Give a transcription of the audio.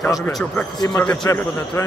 Kažem, bit ćemo prekosutra. Imate prepodne trening.